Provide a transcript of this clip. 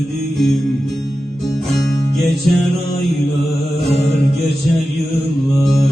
Geçer aylar, geçer yıllar.